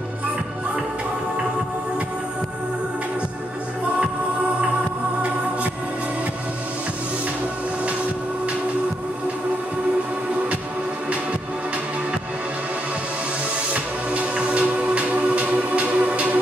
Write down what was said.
(no speech)